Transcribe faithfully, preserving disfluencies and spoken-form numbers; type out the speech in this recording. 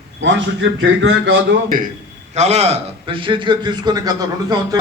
Sponsorship చేయటమే కాదు, చాలా ప్రెస్టీజ్గా తీసుకుని గత రెండు సంవత్సరాలు.